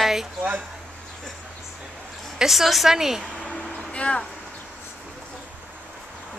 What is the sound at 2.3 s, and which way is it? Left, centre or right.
Speech, centre.